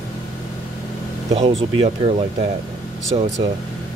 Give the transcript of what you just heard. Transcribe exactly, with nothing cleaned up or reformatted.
The hose will be up here like that. So it's a